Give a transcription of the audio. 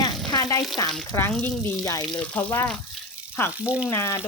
ถ้าได้3 ครั้งยิ่งดีใหญ่เลย เพราะว่า ผักบุ้งนา